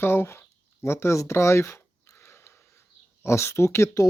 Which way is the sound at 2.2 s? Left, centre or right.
Left.